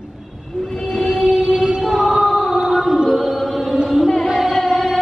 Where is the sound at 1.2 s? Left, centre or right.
Centre.